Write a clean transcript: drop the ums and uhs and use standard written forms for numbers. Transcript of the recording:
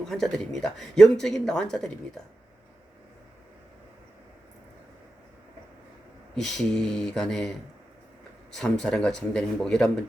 환자들입니다. 영적인 나환자들입니다. 이 시간에 참사랑과 참된 행복 11번.